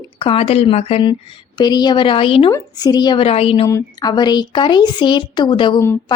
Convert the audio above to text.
காதல் மகன். பெரியவராயினும் சிறியவராயினும் அவரை கரை சேர்த்து உதவும்.